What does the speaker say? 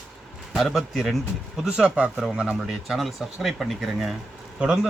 62. புதுசாக பார்க்குறவங்க நம்மளுடைய சேனலை சப்ஸ்கிரைப் பண்ணிக்கிறேங்க. தொடர்ந்து.